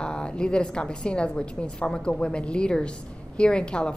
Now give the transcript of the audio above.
Líderes Campesinas, which means Farm Worker Women Leaders here in California.